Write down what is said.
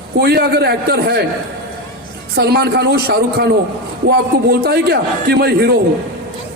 कोई अगर एक्टर है, सलमान खान हो, शाहरुख खान हो, वो आपको बोलता है क्या कि मैं हीरो हूं?